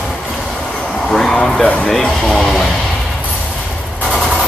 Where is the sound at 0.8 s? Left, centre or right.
Centre.